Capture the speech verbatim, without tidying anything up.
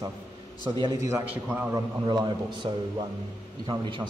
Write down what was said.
Stuff. So the L E D is actually quite un- unreliable, so um, you can't really trust.